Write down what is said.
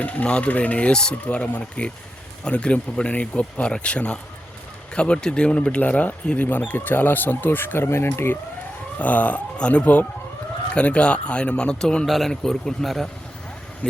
నాథుడైన యేసు ద్వారా మనకి అనుగ్రహింపబడిన ఈ గొప్ప రక్షణ. కాబట్టి దేవుని బిడ్డలారా, ఇది మనకి చాలా సంతోషకరమైన అనుభవం. కనుక ఆయన మనతో ఉండాలని కోరుకుంటున్నారా?